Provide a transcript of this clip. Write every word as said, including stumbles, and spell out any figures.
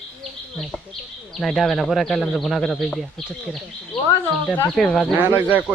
নাই নাই ডাবে না, পরে খাইলাম যে ভুনা করে পেঁচ দিয়া পঁচাত করে পেঁপে ভাজি। না।